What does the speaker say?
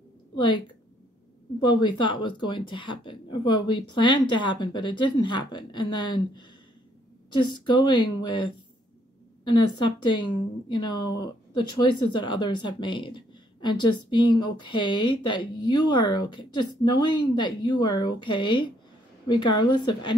Like what we thought was going to happen or what we planned to happen, but it didn't happen. And then just going with and accepting, you know, the choices that others have made and just being okay that you are okay. Just knowing that you are okay, regardless of